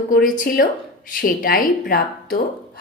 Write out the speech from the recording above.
করেছিল সেটাই প্রাপ্ত।